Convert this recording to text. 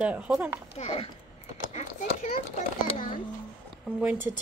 Hold on. After, can I put that on? I'm going to.